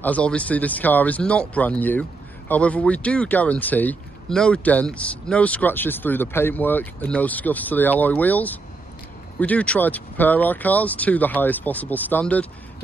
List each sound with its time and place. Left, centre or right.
0.0 s speech: centre